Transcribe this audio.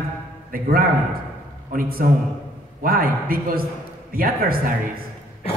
the ground on its own. Why? Because the adversaries.